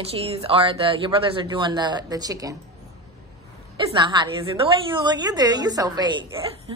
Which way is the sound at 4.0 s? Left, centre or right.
Centre.